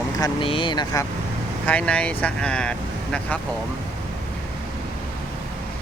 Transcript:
คันนี้นะครับ ภายในสะอาดนะครับผม